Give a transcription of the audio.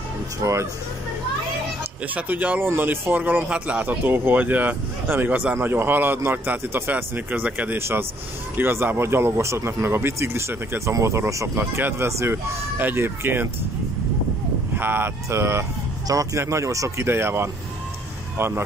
Úgyhogy. És hát ugye a londoni forgalom, hát látható, hogy nem igazán nagyon haladnak, tehát itt a felszíni közlekedés az igazából a gyalogosoknak, meg a bicikliseknek, illetve a motorosoknak kedvező. Egyébként hát csak akinek nagyon sok ideje van, annak.